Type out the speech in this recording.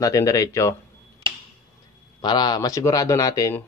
Natin diretso para masigurado natin.